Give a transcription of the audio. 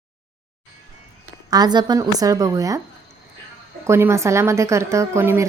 आज आपण उसळ बघूयात. कोणी मसाल्यामध्ये करतं, कोणी.